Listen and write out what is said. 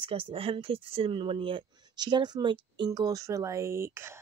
Disgusting. I haven't tasted the cinnamon one yet. She got it from like Ingles for like